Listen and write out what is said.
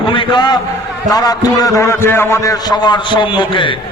ভূমিকা তারা তুলে ধরেছে আমাদের সবার সম্মুখে।